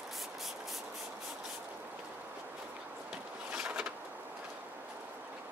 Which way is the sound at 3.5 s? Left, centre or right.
Centre.